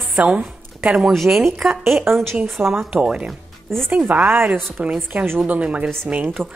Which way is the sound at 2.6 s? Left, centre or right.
Centre.